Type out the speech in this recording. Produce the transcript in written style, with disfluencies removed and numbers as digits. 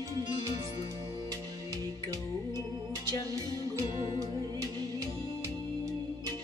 Rồi cầu trắng gối.